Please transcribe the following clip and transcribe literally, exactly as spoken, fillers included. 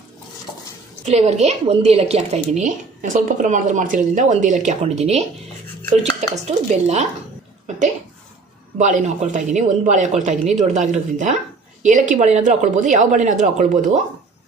ಫ್ಲೇವರ್ಗೆ ಒಂದು ಏಲಕ್ಕಿ ಹಾಕ್ತಾಯಿದ್ದೀನಿ. ನಾನು ಸ್ವಲ್ಪ ಪ್ರಮಾಣದಲ್ಲಿ ಮಾಡ್ತಿರೋದ್ರಿಂದ ಒಂದು ಏಲಕ್ಕಿ ಹಾಕ್ಕೊಂಡಿದ್ದೀನಿ. ರುಚಿಗೆ ತಕ್ಕಷ್ಟು ಬೆಲ್ಲ ಮತ್ತು ಬಾಳೆನೂ ಹಾಕ್ಕೊಳ್ತಾ ಇದ್ದೀನಿ. ಒಂದು ಬಾಳೆ ಹಾಕ್ಕೊಳ್ತಾ ಇದ್ದೀನಿ ದೊಡ್ಡದಾಗಿರೋದ್ರಿಂದ. ಏಲಕ್ಕಿ ಬಾಳೆನಾದರೂ ಹಾಕ್ಕೊಳ್ಬೋದು, ಯಾವ ಬಾಳೆನಾದರೂ ಹಾಕ್ಕೊಳ್ಬೋದು.